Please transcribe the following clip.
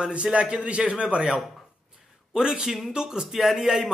മനസ്സിലാക്കിയതിന് ശേഷമേ പറയാവൂ. ഒരു ഹിന്ദു ക്രിസ്ത്യാനിയായി.